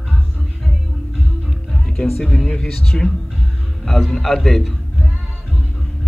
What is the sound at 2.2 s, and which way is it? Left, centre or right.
A man's voice, centre.